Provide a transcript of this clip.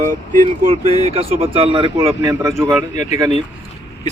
तीन कोळपे एका सोबत चालणारे कोळपणी यंत्र जुगाड या ठिकाणी.